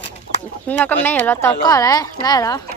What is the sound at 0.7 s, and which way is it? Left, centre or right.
A woman's voice, centre.